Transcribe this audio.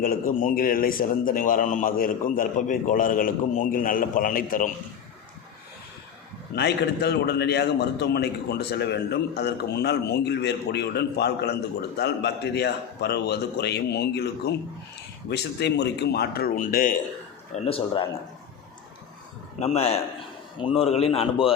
மூங்கில் இலை சிறந்த நிவாரணமாக இருக்கும். கர்ப்பப்பை கோளாறுகளுக்கும் மூங்கில் நல்ல பலனை தரும். நாய் கடித்தால் உடனடியாக மருத்துவமனைக்கு கொண்டு செல்ல வேண்டும். அதற்கு முன்னால் மூங்கில் வேர் பொடியுடன் பால் கலந்து கொடுத்தால் பாக்டீரியா பரவுவது குறையும். மூங்கிலுக்கும் விஷத்தை முறிக்கும் ஆற்றல் உண்டு என்று சொல்கிறாங்க. நம்ம முன்னோர்களின் அனுபவ.